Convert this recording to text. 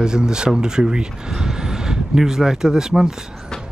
In the Sound of Fury newsletter this month.